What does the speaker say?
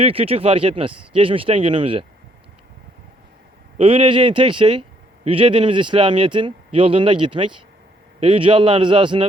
Büyük küçük fark etmez. Geçmişten günümüze. Övüneceğin tek şey yüce dinimiz İslamiyet'in yolunda gitmek ve Yüce Allah'ın rızasına.